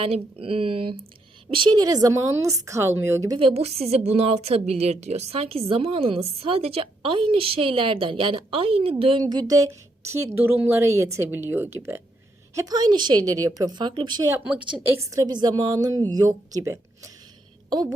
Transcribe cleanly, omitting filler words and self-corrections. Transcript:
Yani bir şeylere zamanınız kalmıyor gibi ve bu sizi bunaltabilir diyor. Sanki zamanınız sadece aynı şeylerden, yani aynı döngüdeki durumlara yetebiliyor gibi. Hep aynı şeyleri yapıyorum. Farklı bir şey yapmak için ekstra bir zamanım yok gibi. Ama bu